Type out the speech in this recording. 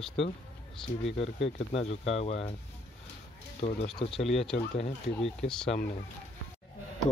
दोस्तों सीधी करके कितना झुका हुआ है। तो दोस्तों चलिए चलते हैं टीवी के सामने। तो।